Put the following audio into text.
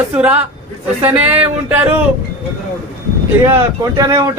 వస్తురా, వస్తూనే ఉంటారు, ఇక కొంటనే ఉంటారు.